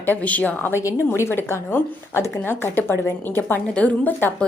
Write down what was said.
விஷயம். அவ என்ன முடிவெடுக்கானோ அதுக்கு நான் கட்டுப்படுவேன். நீங்க பண்ணது ரொம்ப தப்பு.